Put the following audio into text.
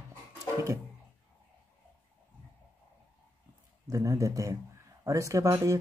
ठीक है, देते हैं। और इसके बाद ये।